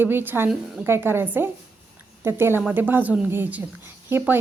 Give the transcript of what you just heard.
बी छान काय करायचं आहे, त्या तेलामध्ये भाजून घ्यायचे. हे.